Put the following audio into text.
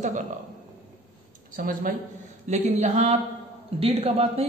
तक अलाउ। समझ में आई? लेकिन यहाँ आप did का बात नहीं।